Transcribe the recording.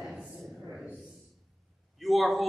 You are holy.